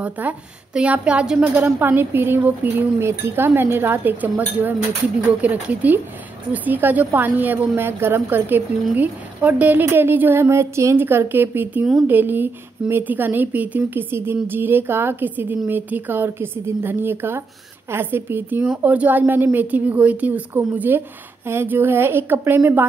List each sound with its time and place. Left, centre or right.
0.0 s a woman's voice: centre
3.0 s a woman's voice: right
11.0 s a woman's voice: right